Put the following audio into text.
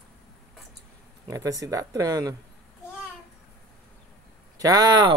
Ela tá se hidratando. Tchau.